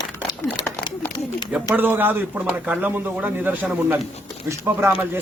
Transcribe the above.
ఎప్పటిదో కాదు, ఇప్పుడు మన కళ్ళ ముందు కూడా నిదర్శనం ఉన్నది. విశ్వబ్రాహ్మలు.